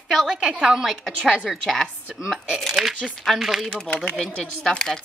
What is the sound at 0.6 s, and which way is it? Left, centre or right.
Speech, centre.